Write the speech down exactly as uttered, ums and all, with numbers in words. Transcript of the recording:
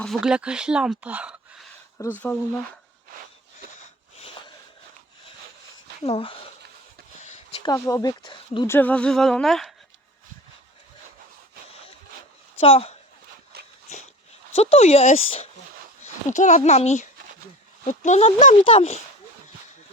A w ogóle jakaś lampa rozwalona. No. Ciekawy obiekt. Tu drzewa wywalone. Co? Co to jest? No to nad nami. No, no nad nami tam.